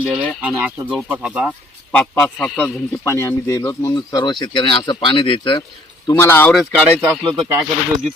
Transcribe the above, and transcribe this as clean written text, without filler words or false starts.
दिलं आहे आणि असं जवळपास आता 5-5, 7-7 घंटे पाणी आम्ही दिलो. म्हणून सर्व शेतकऱ्यांनी असं पाणी द्यायचं. तुम्हाला आवरेज काढायचं असलं तर काय करायचं?